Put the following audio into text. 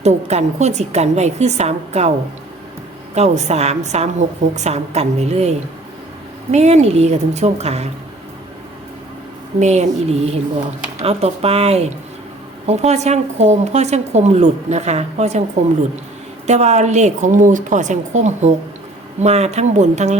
ตัวกันควรสิกันไว้คือ39 93 36 63กันไว้เลย แม่นอีหลีกับท่านผู้ชมค่ะ แม่นอีหลีเห็นบ่เอาต่อไป ของพ่อช่างคม พ่อช่างคมหลุดนะคะ พ่อช่างคมหลุด แต่ว่าเลขของหมูพ่อช่างคม6มาทั้งบนทั้ง